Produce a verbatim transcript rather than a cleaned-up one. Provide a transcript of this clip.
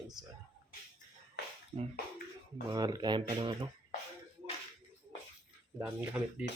So, hmm, mga lagayan pa ng ano. Daming gamit dito.